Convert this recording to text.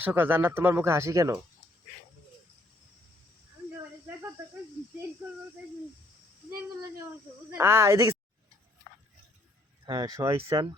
সকাল জান্নাত, তোমার মুখে হাসি কেন? এদিকে। হ্যাঁ, সোয়াইসান।